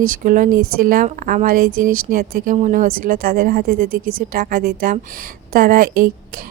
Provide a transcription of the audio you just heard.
জিনিসগুলো নিচ্ছিলাম। আমার এই জিনিস নেওয়ার থেকে মনে হচ্ছিলো তাদের হাতে যদি কিছু টাকা দিতাম, তারা এই।